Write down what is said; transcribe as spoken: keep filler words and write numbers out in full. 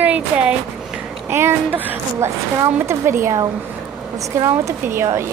Great day, and let's get on with the video. Let's get on with the video.